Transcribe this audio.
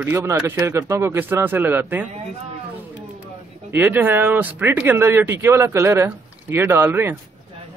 Video बनाकर share करता हूँ कि किस तरह से लगाते हैं। ये जो है स्प्रिट के अंदर ये टीके वाला कलर है, ये डाल रहे हैं।